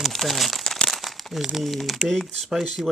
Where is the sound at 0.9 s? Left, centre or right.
Centre.